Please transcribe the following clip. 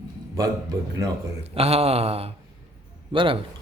ભાગ ભગ ન કરે. હા, બરાબર.